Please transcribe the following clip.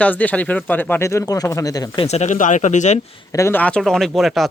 Charge দিয়ে শাড়ি ফেরত পাঠিয়ে দেবেন, কোনো সমস্যা নেই। দেখেন ফ্রেন্ডস, এটা কিন্তু আরেকটা ডিজাইন, এটা কিন্তু আঁচলটা অনেক বড় একটা।